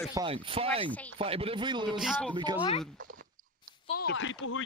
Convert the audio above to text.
Fine, fine, fine. But if we lose because of the people who.